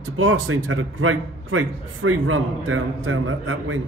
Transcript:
Tobias seemed to have a great, great free run down that wing.